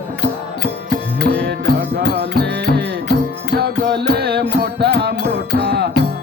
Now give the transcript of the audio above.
હે ડગલે ડગલે મોટા મોટા.